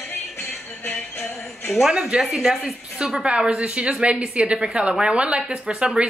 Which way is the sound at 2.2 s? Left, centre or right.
Centre.